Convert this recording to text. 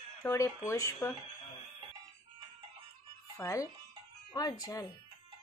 थोड़े पुष्प, फल और जल।